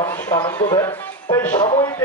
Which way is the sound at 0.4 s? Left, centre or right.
Centre.